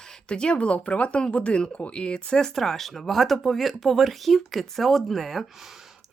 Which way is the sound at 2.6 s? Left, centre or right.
Centre.